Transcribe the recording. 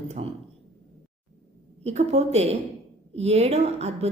ఇకపోతే ఏడో అద్భుతం.